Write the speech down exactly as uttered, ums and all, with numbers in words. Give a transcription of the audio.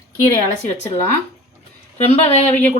கீரையை அலசி வச்சிடலாம். ரொம்ப வேக வைக்க.